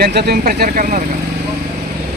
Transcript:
त्यांचा तुम्ही प्रचार करणार का?